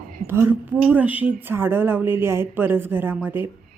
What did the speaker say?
भरपूर अशी झाडं लावलेली आहेत परसघरामध्ये.